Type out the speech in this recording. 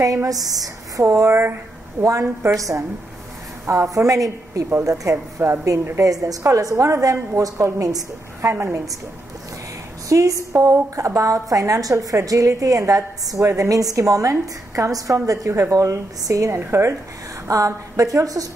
Famous for one person, for many people that have been resident scholars. One of them was called Minsky, Hyman Minsky. He spoke about financial fragility, and that's where the Minsky moment comes from that you have all seen and heard. But he also